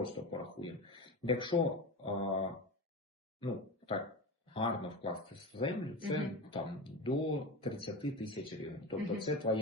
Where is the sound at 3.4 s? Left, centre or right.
Centre.